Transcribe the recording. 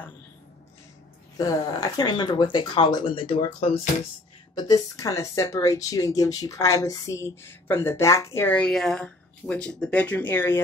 I can't remember what they call it when the door closes, but this kind of separates you and gives you privacy from the back area, which is the bedroom area.